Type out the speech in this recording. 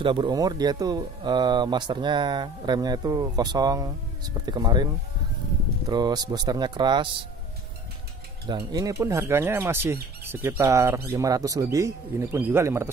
Sudah berumur dia tuh masternya remnya itu kosong seperti kemarin, terus boosternya keras. Dan ini pun harganya masih sekitar 500 lebih, ini pun juga 500.